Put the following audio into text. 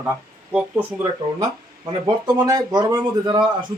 কত সুন্দর একটা ওড়না, মানে বর্তমানে গরমের মধ্যে যারা।